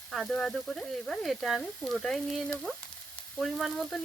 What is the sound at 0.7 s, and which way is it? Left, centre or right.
Frying, centre.